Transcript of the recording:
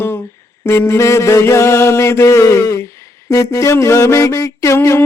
നിന്നെ ദയാനിധേ നിത്യം നമിക്കും.